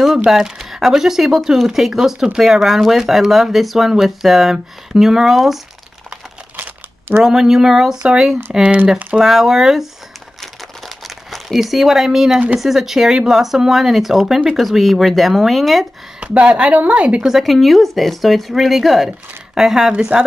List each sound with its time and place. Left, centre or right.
0.3 s speech: centre
6.5 s crumpling: right
7.2 s speech: centre
11.1 s a woman's voice: centre
16.2 s speech: right
17.3 s a woman's voice: centre